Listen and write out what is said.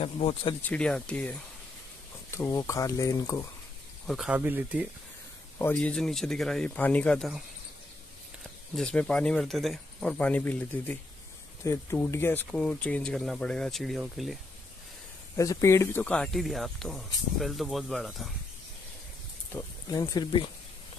बहुत सारी चिड़िया आती है तो वो खा ले इनको और खा भी लेती है। और ये जो नीचे दिख रहा है ये पानी का था, जिसमें पानी भरते थे और पानी पी लेती थी। तो ये टूट गया, इसको चेंज करना पड़ेगा चिड़ियाओं के लिए। वैसे पेड़ भी तो काट ही दिया आप तो, पहले तो बहुत बड़ा था तो, लेकिन फिर भी।